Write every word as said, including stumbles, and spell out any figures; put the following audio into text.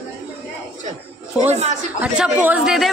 Pose, अच्छा pose दे दे।